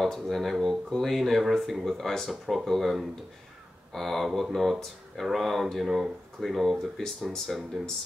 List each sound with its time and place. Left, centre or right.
0.0 s speech: centre